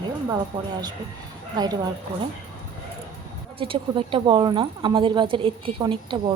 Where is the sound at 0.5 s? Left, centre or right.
Centre.